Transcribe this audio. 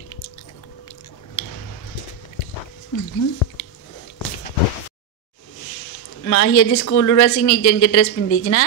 ମାହି ଆଜି ସ୍କୁଲରୁ ଆସିକି ନିଜେ ନିଜେ ଡ୍ରେସ୍ ପିନ୍ଧିଦେଇଛି ନା?